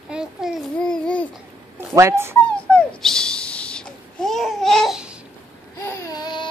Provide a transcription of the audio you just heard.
What? Shh.